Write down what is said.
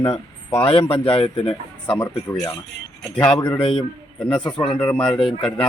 ഇന്ന് പായം പഞ്ചായത്തിന് സമർപ്പിക്കുകയാണ്. അധ്യാപകരുടെയും NSS വളണ്ടിയർമാരുടെയും കഠിന